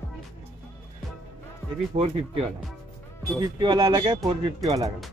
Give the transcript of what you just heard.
ये भी 450 वाला है। 250 वाला अलग है, 450 वाला अलग है।